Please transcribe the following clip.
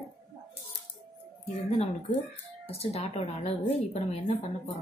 இது வந்து நம்மளுக்கு ஃபஸ்ட்டு டாட்டோட அளவு. இப்போ நம்ம என்ன பண்ண போகிறோம்?